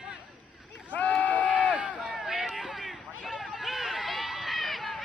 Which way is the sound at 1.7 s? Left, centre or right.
Right.